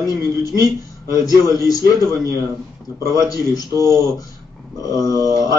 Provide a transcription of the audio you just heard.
Больными людьми делали исследования, проводили, что